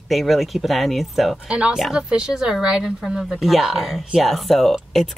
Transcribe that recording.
They really keep an eye on you. So and also the fishes are right in front of the cashier. Yeah, so it's